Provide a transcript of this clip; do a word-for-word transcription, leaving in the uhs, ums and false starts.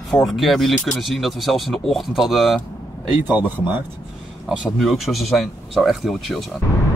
Vorige keer hebben jullie kunnen zien dat we zelfs in de ochtend hadden eten hadden gemaakt. Als dat nu ook zo zou zijn, zou echt heel chill zijn.